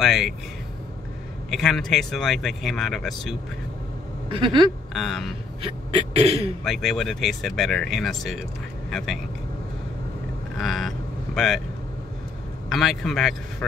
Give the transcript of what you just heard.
Like, it kind of tasted like they came out of a soup. Like they would have tasted better in a soup, I think. But I might come back for